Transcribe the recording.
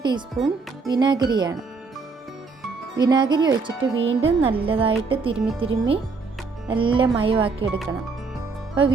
Teaspoon വിനാഗിരിയാണ്. വിനാഗിരി ഒഴിച്ചിട്ട് വീണ്ടും നല്ലതായിട്ട് തിരുമ്മി തിരുമ്മി നല്ല മയമാക്കി എടുക്കണം. അപ്പോൾ